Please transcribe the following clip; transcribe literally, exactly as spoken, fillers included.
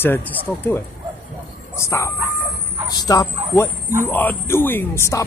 Said, just don't do it. Stop. Stop what you are doing. Stop.